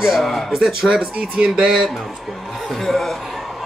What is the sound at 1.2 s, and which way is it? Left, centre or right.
Speech, centre.